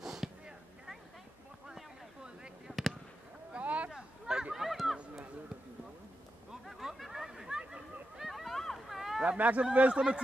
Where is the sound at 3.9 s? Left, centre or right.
Centre.